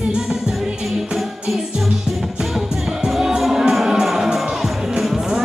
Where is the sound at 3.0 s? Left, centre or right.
Centre.